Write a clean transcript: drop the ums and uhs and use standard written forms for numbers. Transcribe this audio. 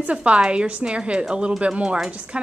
Intensify your snare hit a little bit more. Just kind